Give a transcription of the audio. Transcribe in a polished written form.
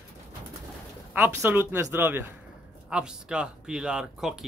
Absolutne zdrowie. Apska Pilar Koki.